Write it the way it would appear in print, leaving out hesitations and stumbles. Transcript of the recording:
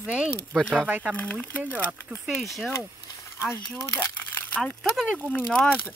Vem, já vai estar muito melhor, porque o feijão ajuda, toda leguminosa.